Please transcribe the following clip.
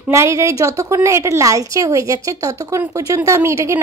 নাড়িয়ে নাড়িয়ে যতক্ষণ না এটা লালচে হয়ে যাচ্ছে ততক্ষণ পর্যন্ত আমি এটাকে